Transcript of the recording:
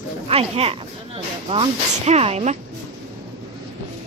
I have for a long time.